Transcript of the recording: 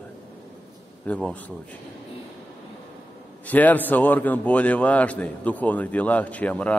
В любом случае. Сердце – орган более важный в духовных делах, чем разум.